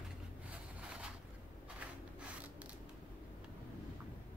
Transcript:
(no speech)